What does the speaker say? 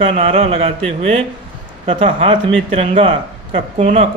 का नारा लगाते हुए तथा हाथ में तिरंगा का कोना।